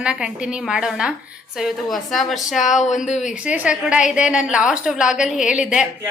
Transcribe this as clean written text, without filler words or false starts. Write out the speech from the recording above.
Continue ಮಾಡೋಣ. So ಇವತ್ತು ಹೊಸ ವರ್ಷ, ಒಂದು ವಿಶೇಷ ಕೂಡ ಇದೆ. ನಾನು ಲಾಸ್ಟ್ ವ್ಲಾಗಲ್ಲಿ ಹೇಳಿದ್ದೆ.